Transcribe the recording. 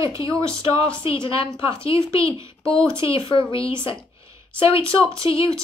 You're a starseed and empath. You've been brought here for a reason. So it's up to you.